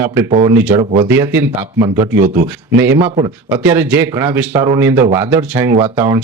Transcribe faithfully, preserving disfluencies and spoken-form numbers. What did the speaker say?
આપણી પવનની ઝડપ વધી હતી અને તાપમાન ઘટ્યું હતું. અને એમાં પણ અત્યારે જે ઘણા વિસ્તારોની અંદર વાદળછાયું વાતાવરણ.